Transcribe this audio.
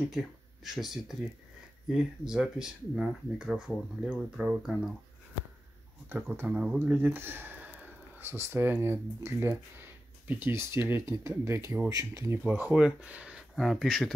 6,3 и запись на микрофон, левый и правый канал. Вот так вот она выглядит. Состояние для 50-летней деки, в общем-то, неплохое. Пишет.